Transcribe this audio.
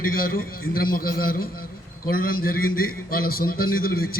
గారు, ఇందిరమ్మక్క గారు కొనడం జరిగింది. వాళ్ళ సొంత నిధులు వెచ్చి.